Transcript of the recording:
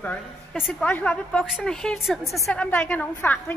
Jeg skal gå og hive op i bukserne hele tiden, så selvom der ikke er nogen forandring,